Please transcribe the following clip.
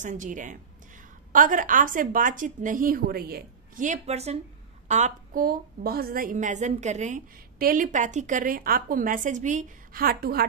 जी रहे हैं। अगर आपसे बातचीत नहीं हो रही है, ये पर्सन आपको बहुत ज्यादा इमेजिन कर रहे हैं, टेलीपैथी कर रहे हैं, आपको मैसेज भी heart to heart.